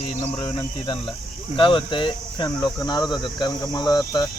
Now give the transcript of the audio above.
नम्र विनंती त्यांना. काय होतंय, फॅन लोक नाराज होतात, कारण का मला आता.